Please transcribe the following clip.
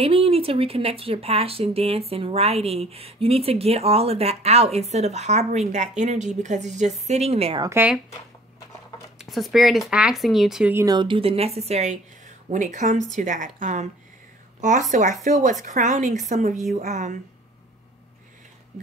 Maybe you need to reconnect with your passion, dance, and writing. You need to get all of that out instead of harboring that energy because it's just sitting there, okay? So Spirit is asking you to, you know, do the necessary when it comes to that. Also, I feel what's crowning some of you.